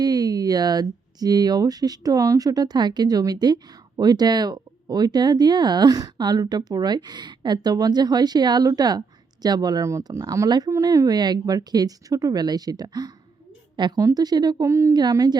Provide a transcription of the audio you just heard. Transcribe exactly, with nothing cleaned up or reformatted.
যে অবশিষ্ট অংশটা থাকে জমিতে, ওইটা ওইটা দিয়া আলুটা পোড়ায়। এত মজা হয় সেই আলুটা, যা বলার মতো না। আমার লাইফে মনে হয় আমি একবার খেয়েছি ছোটোবেলায় সেটা। এখন তো সেরকম গ্রামে।